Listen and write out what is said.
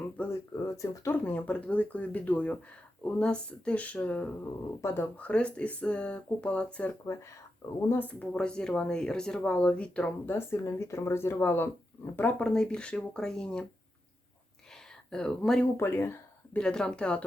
цим вторгненням, перед великою бідою, у нас теж падав хрест із купола церкви. У нас був розірваний, розірвало вітром, да, сильним вітром розірвало прапор найбільший в Україні. В Маріуполі біля драмтеатру.